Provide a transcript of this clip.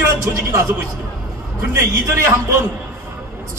조직이 나서고 있습니다. 그런데 이들이 한번